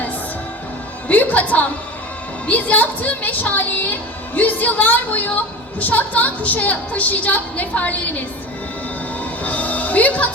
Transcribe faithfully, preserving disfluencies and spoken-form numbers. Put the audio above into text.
Büyük atam, biz yaktığı meşaleyi yüzyıllar boyu kuşaktan kuşağa taşıyacak neferleriniz. Büyük.